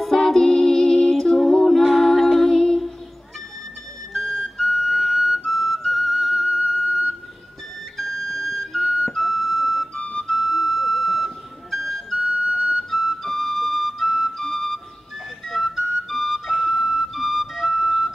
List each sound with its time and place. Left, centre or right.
0.0 s music: centre
2.0 s a capella: centre
4.1 s music: centre
5.5 s flute: centre; by 6.7 s right
6.9 s a sound: right
8.0 s music: centre
8.8 s flute: right
9.1 s flute: centre
10.2 s music: centre
12.2 s flute: right
12.9 s flute: centre
13.2 s music: centre
14.3 s flute: centre
15.4 s flute: centre